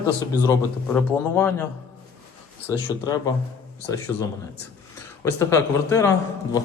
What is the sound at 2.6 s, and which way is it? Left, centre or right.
Speech, centre.